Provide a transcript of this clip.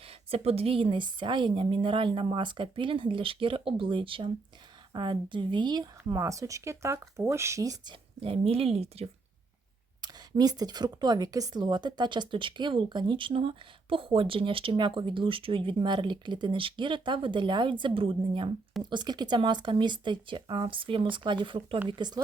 Це подвійне сяєння, мінеральна маска пілінг для шкіри обличчя. Дві масочки, так, по 6 мл. Містить фруктові кислоти та часточки вулканічного походження, що м'яко відлущують відмерлі клітини шкіри та видаляють забруднення. Оскільки ця маска містить в своєму складі фруктові кислоти,